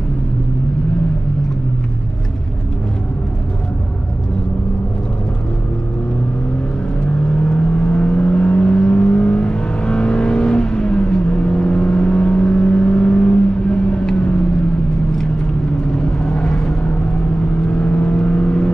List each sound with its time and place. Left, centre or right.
7.2 s car: left
7.8 s vehicle: centre
16.0 s vehicle: centre
16.8 s vehicle: left